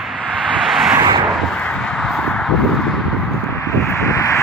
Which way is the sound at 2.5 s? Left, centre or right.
Centre.